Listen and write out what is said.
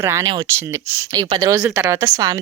రానే వచ్చింది. ఇక 10 రోజుల తర్వాత స్వామి.